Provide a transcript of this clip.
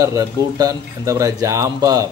rambutan, എന്താ പറയുക, ജാമ്പ,